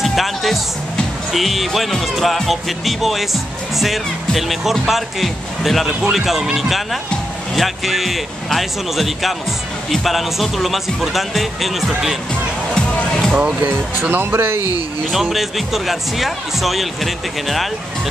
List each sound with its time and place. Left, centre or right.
0.0 s music: centre
1.3 s speech: centre
12.7 s music: centre
13.3 s speech: centre
14.0 s speech: right
15.1 s speech: centre